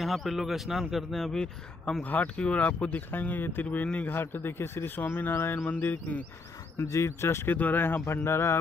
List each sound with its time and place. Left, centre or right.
0.0 s a man's voice: centre
1.3 s speech: centre
2.0 s speech: left
3.1 s speech: left
3.7 s speech: left
4.1 s a man's voice: left
6.8 s speech: left
7.5 s a man's voice: left
8.0 s speech: left